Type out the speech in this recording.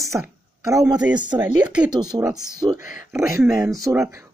قراو ما تيسر عليه، لقيتو سورة الرحمن، سورة.